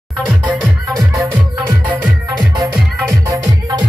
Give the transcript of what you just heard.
(no speech)